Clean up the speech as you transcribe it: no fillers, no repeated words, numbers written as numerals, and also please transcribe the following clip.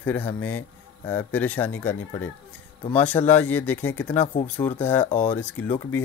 फिर हमें परेशानी करनी पड़े। तो माशाल्लाह ये देखें कितना खूबसूरत है और इसकी लुक भी।